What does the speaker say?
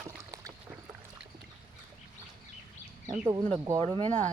জানো তো বন্ধুরা, গরমে না।